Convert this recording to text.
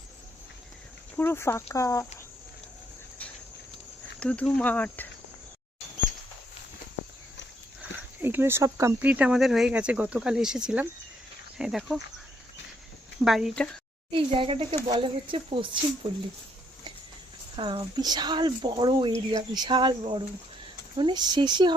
পুরো ফাঁকা, দুধু মাঠ। এগুলো সব কমপ্লিট আমাদের হয়ে গেছে, গতকাল এসেছিলাম। হ্যাঁ দেখো বাড়িটা। এই জায়গাটাকে বলা হচ্ছে পশ্চিম পল্লী। বিশাল বড় এরিয়া, বিশাল বড়, মানে শেষই।